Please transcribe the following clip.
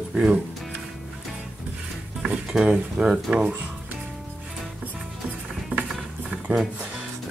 View. Okay, there it goes. Okay.